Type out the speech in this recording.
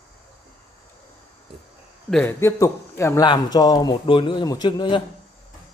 Để tiếp tục em làm cho một đôi nữa, một chiếc nữa nhé.